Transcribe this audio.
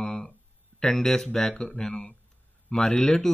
10 days back నేను మా relative.